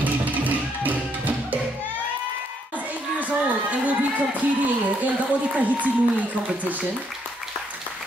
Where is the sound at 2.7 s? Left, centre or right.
Right.